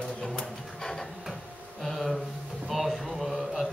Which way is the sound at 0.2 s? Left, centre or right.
Centre.